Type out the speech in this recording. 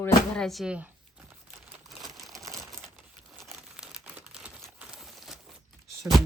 एवढेच भरायचे. सगळे.